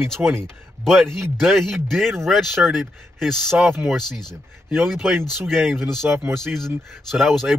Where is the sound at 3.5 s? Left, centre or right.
Right.